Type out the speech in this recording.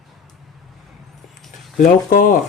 แล้วก็